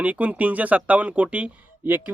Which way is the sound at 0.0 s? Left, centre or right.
Right.